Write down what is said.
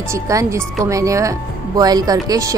Chicken जिसको मैंने boil करके।